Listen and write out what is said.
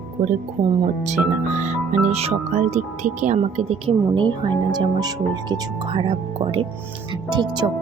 করে ঘুম হচ্ছে না। মানে সকাল দিক থেকে আমাকে দেখে মনেই হয় না যে আমার শরীর কিছু খারাপ করে। ঠিক।